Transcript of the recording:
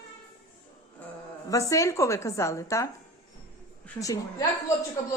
Василько, ви казали, так? Чи Як хлопчика було?